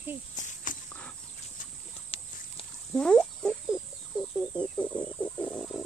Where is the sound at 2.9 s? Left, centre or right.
Centre.